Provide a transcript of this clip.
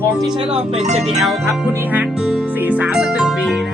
ของที่ใช้ลองเป็น JBL ครับคู่นี้ฮะ 4311B นะ